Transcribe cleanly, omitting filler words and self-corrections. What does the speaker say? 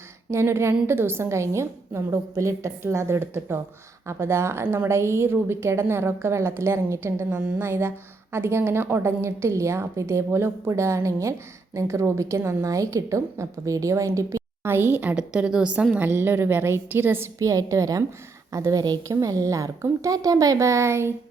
ഞാനൊരു 2 ദിവസം കഴിഞ്ഞ് നമ്മുടെ ഉപ്പിലിട്ടിട്ടുള്ള അത് എടുത്തിട്ടോ. അപ്പോൾ ദാ നമ്മുടെ ഈ റൂബിക്കയുടെ നിറമൊക്കെ വെള്ളത്തിൽ ഇറങ്ങിയിട്ടുണ്ട്. നന്നായി ഇതാ അധികം അങ്ങനെ ഉടഞ്ഞിട്ടില്ല. അപ്പോൾ ഇതേപോലെ ഉപ്പിടുകയാണെങ്കിൽ നിങ്ങൾക്ക് റൂബിക്ക നന്നായി കിട്ടും. അപ്പോൾ video wind up ആയി. അടുത്തൊരു ദിവസം നല്ലൊരു വെറൈറ്റി റെസിപ്പി ആയിട്ട് വരാം. അതുവരേക്കും എല്ലാവർക്കും ടാറ്റാ, ബൈ ബൈ.